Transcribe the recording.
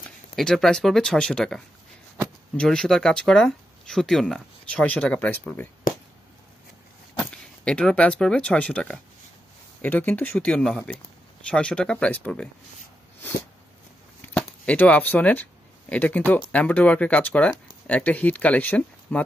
এটার প্রাইস পড়বে 600 টাকা। জরি সুতার কাজ করা সুতি ওড়না, 600 টাকা প্রাইস পড়বে। এটারও প্রাইস পড়বে 600 টাকা। এটাও কিন্তু সুতি ওড়না হবে, 600 টাকা প্রাইস পড়বে। এটাও আফসনের, এটা কিন্তু এমব্রয়ডারি ওয়ার্কের কাজ করা একটা হিট কালেকশন।